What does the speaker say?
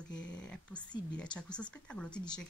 Che è possibile, cioè questo spettacolo ti dice che